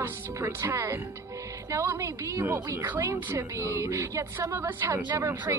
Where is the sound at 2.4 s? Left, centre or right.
Right.